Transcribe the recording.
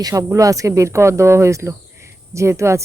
সবগুলো আজকে বের করে দেওয়া হয়েছিল, যেহেতু আজকে।